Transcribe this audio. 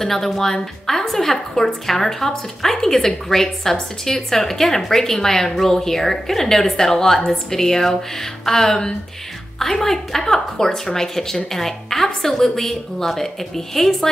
Another one. I also have quartz countertops, which I think is a great substitute. So again, I'm breaking my own rule here. You're gonna notice that a lot in this video. I bought quartz for my kitchen and I absolutely love it. It behaves like